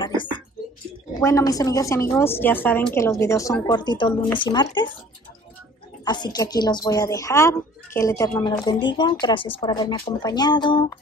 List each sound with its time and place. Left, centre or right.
0.0 s a sound: centre
1.2 s speech: centre
6.0 s speech: centre